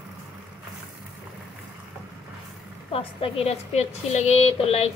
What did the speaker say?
Pasta की recipe अच्छी लगे तो लाइक।